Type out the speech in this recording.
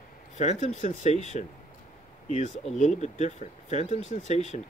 Phantom sensation is a little bit different. Phantom sensation